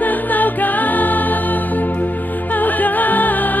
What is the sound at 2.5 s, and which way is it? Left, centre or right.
Music, left.